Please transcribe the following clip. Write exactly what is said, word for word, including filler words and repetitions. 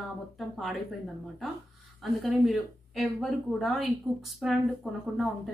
మొత్తం పాడైపోయింది అనమాట. అందుకని మీరు ఎవ్వరు కూడా ఈ కుక్స్ బ్రాండ్ కొనకుండా ఉంటే.